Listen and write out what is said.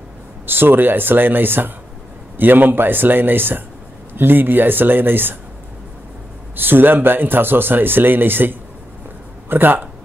Suuriya islaynaysa, Yeman baa islaynaysa, Libiya islaynaysa, Suudaan baa intaasoo sano islaynaysay. Marka.